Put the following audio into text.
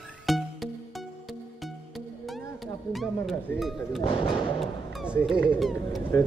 Apunta más rápido. Sí, está lindo. Sí.